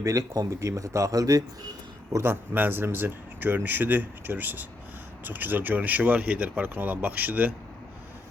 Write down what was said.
Mebeli kombi qiyməti daxildir. Buradan mənzilimizin görünüşüdür. Görürsüz. Çox gözəl görünüşü var. Heydər Parkına olan baxışıdır.